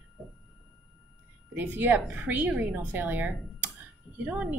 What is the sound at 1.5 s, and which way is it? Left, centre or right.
A woman's voice, right.